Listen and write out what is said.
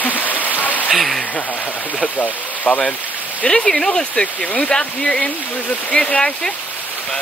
Dat is wel spannend. Er is hier nog een stukje. We moeten eigenlijk hierin. Dat is de parkeergarage.